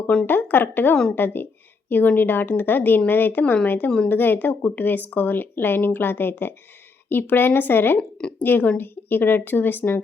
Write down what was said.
కరెక్ట్గా ఉంటుంది. ఇదిగోండి డాట్ ఉంది కదా, దీని మీద అయితే మనమైతే ముందుగా అయితే ఒక కుట్టు వేసుకోవాలి లైనింగ్ క్లాత్ అయితే. ఇప్పుడైనా సరే ఇదిగోండి ఇక్కడ చూపిస్తున్నాను.